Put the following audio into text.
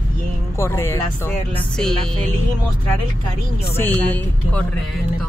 Bien, complacerla, hacerla feliz y mostrar el cariño, ¿verdad? Que uno tiene.